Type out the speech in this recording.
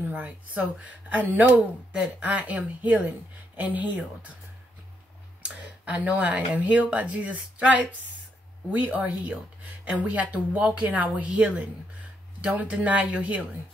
Right. So I know that I am healing and healed. I know I am healed by Jesus' stripes. We are healed, and we have to walk in our healing. Don't deny your healing.